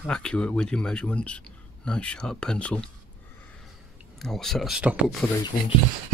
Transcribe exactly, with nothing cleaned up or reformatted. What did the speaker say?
Accurate with your measurements. Nice sharp pencil. I'll set a stop up for these ones.